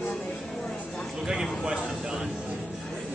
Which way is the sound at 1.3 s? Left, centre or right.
Centre.